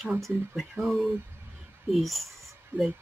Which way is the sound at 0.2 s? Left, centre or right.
Centre.